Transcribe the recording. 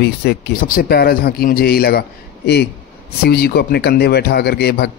अभिषेक किया। सबसे प्यारा झांकी मुझे यही लगा, एक शिव जी को अपने कंधे बैठा करके भक्त।